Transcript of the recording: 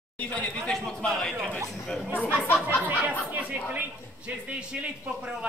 Řadě, ty seš moc malej, tebe. My jsme si přece jasně řekli, že zdejší lid poprvé.